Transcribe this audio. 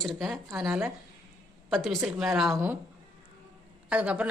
வச்சுருக்கேன். அதனால் 10 விசிலுக்கு மேலே ஆகும். அதுக்கப்புறம்.